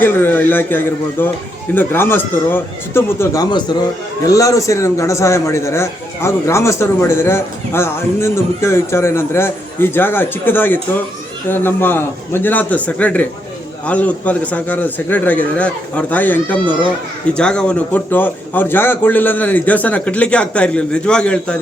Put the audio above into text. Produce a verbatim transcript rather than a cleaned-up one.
ಇಲಾಖೆ ಆಗಿರ್ಬೋದು, ಇನ್ನು ಗ್ರಾಮಸ್ಥರು, ಸುತ್ತಮುತ್ತ ಗ್ರಾಮಸ್ಥರು ಎಲ್ಲರೂ ಸೇರಿ ನಮ್ಗೆ ಹಣ ಸಹಾಯ ಮಾಡಿದ್ದಾರೆ ಹಾಗೂ ಗ್ರಾಮಸ್ಥರು ಮಾಡಿದ್ದಾರೆ. ಆ, ಇನ್ನೊಂದು ಮುಖ್ಯ ವಿಚಾರ ಏನಂದರೆ, ಈ ಜಾಗ ಚಿಕ್ಕದಾಗಿತ್ತು. ಆ, ನಮ್ಮ ಮಂಜುನಾಥ್ ಸೆಕ್ರೆಟ್ರಿ, ಹಾಲು ಉತ್ಪಾದಕ ಸಹಕಾರ ಸೆಕ್ರೆಟರಿ ಆಗಿದ್ದಾರೆ. ಅವ್ರ ತಾಯಿ ವೆಂಕಟಮ್ಮನವರು ಈ ಜಾಗವನ್ನು ಕೊಟ್ಟು, ಅವ್ರ ಜಾಗ ಕೊಡಲಿಲ್ಲ ಅಂದರೆ ಈ ದೇವಸ್ಥಾನ ಕಟ್ಟಲಿಕ್ಕೆ ಆಗ್ತಾ ಇರಲಿಲ್ಲ, ನಿಜವಾಗಿ ಹೇಳ್ತಾ ಇದ್ದೀನಿ.